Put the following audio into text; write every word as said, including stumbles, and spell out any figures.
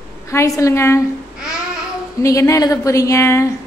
Hi சொல்லுங்க. இன்னைக்கு என்ன எழுத போறீங்க?